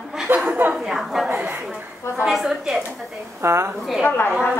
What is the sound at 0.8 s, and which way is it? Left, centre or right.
A woman's voice, centre.